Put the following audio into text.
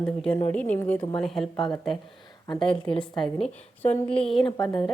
Video ನೋಡಿ, ನಿಮಗೆ ತುಂಬಾ ಹೆಲ್ಪ್ ಆಗುತ್ತೆ ಅಂತ ಇಲ್ಲಿ ತಿಳಿಸ್ತಾ ಇದ್ದೀನಿ. ಸೊ ಇಲ್ಲಿ ಏನಪ್ಪ ಅಂತಂದರೆ.